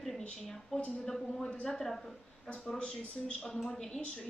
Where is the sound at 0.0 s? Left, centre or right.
Centre.